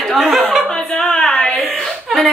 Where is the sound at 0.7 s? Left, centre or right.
Centre.